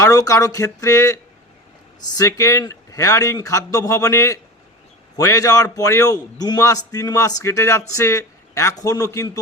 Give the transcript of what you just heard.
কারো কারো ক্ষেত্রে সেকেন্ড হেয়ারিং খাদ্য ভবনে হয়ে যাওয়ার পরেও 2 মাস 3 মাস কেটে যাচ্ছে, এখনও কিন্তু।